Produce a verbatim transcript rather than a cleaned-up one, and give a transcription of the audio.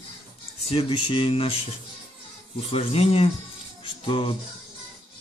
Следующее наше усложнение, что.